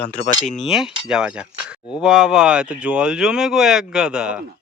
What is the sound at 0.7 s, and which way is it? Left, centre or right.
Speech, centre.